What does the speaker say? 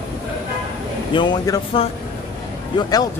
You don't want to get up front? You're elder.